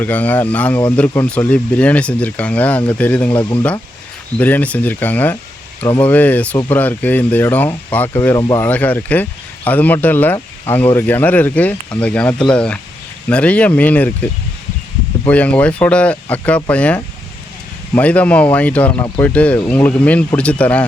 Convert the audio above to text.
இருக்காங்க. நாங்கள் வந்திருக்கோம்னு சொல்லி பிரியாணி செஞ்சுருக்காங்க. அங்கே தெரியுதுங்களா, குண்டா பிரியாணி செஞ்சுருக்காங்க. ரொம்பவே சூப்பராக இருக்குது இந்த இடம், பார்க்கவே ரொம்ப அழகாக இருக்குது. அது மட்டும் இல்லை, அங்கே ஒரு கிணறு இருக்குது. அந்த கிணத்துல நிறைய மீன் இருக்குது. இப்போ எங்கள் ஒய்ஃபோட அக்கா பையன் மைதா மாவு வாங்கிட்டு வரேன், நான் போயிட்டு உங்களுக்கு மீன் பிடிச்சி தரேன்.